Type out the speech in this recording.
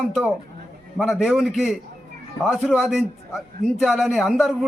మన దేవునికి ఆశీర్వాదించాలని అందరూ.